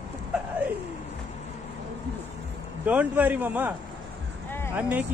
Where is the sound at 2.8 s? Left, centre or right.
Centre.